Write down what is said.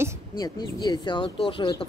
Нет, не здесь, а тоже это.